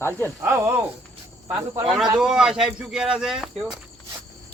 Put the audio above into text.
ચાલશે ને? હવ હવ, પાછું પડવાનું. હમણાં જો આ સાહેબ શું કહે છે? કેવું?